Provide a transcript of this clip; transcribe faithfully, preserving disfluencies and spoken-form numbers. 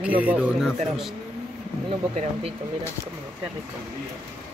Unos boqueronazos. Unos boqueroncitos, mira cómo, qué rico.